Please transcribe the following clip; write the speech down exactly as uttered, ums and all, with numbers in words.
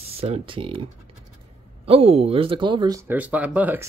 seventeen. Oh, there's the clovers. There's five bucks.